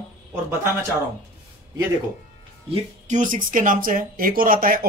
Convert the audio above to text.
और बताना चाह रहा हूं। ये देखो, ये Q6 के नाम से है, एक और आता है।